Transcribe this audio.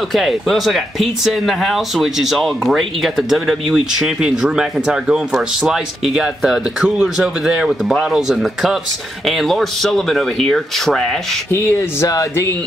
Okay, we also got pizza in the house, which is all great. You got the WWE Champion Drew McIntyre going for a slice. You got the coolers over there with the bottles and the cups, and Lars Sullivan over here, trash. He is digging